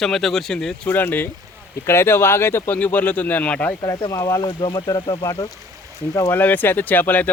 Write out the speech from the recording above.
వర్షం అయితే కురిసింది చూడండి. ఇక్కడైతే వాగైతే పొంగి పొర్లుతుంది అనమాట. ఇక్కడైతే మా వాళ్ళు దోమతెరతో పాటు ఇంకా వల వేసి అయితే చేపలు అయితే.